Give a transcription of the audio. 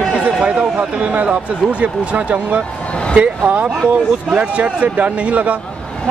से फ़ायदा उठाते हुए मैं आपसे ज़रूर ये पूछना चाहूँगा कि आपको उस ब्लड शेड से डर नहीं लगा?